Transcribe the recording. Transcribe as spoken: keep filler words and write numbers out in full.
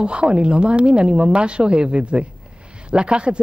וואו, אני לא מאמין, אני ממש אוהב את זה. לקח את זה.